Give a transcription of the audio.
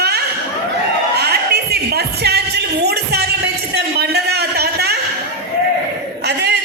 RTC bus ఛార్జీలు 3 సార్లు పెంచితే మండదా తాత? అదే.